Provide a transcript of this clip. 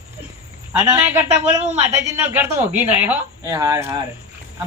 અને ના કરતા બોલો, હું માતાજીના ઘર તો હોગી રહે હો. એ હાર હાર.